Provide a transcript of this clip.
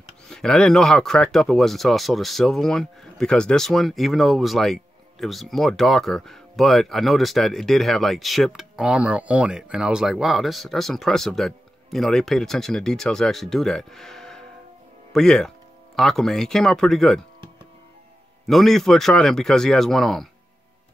And I didn't know how cracked up it was until I saw the silver one, because this one, even though it was more darker, but I noticed that it did have like chipped armor on it. And I was like, wow, that's impressive that, you know, they paid attention to details to actually do that. But yeah, Aquaman, he came out pretty good. No need for a trident because he has one arm.